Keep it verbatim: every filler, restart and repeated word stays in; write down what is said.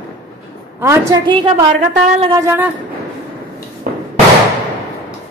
अच्छा ठीक है, बाहर का ताला लगा जाना।